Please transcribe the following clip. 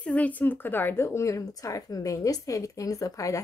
Sizler için bu kadardı. Umuyorum bu tarifimi beğenir, sevdiklerinizle paylaşırsınız.